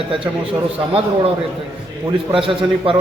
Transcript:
त्याच्यामुळे सर्व समाज रोडावर येतोय. पोलीस प्रशासनाने.